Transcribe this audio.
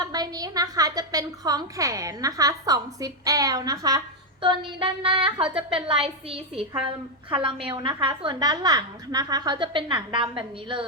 ใบนี้นะคะจะเป็นคล้องแขนนะคะ2ซิป L นะคะ ตัวนี้ด้านหน้าเขาจะเป็นลาย C สีคาราเมลนะคะ ส่วนด้านหลังนะคะเขาจะเป็นหนังดำแบบนี้เลย